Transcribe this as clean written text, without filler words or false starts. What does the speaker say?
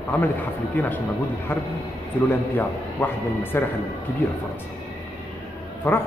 عملت حفلتين عشان المجهود الحربي في لولامبيا، واحد من المسارح الكبيرة في فرنسا. فراحوا.